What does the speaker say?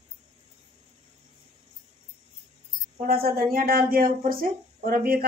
थोड़ा सा धनिया डाल दिया ऊपर से। और अब ये।